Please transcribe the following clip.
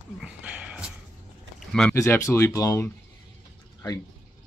My is absolutely blown. I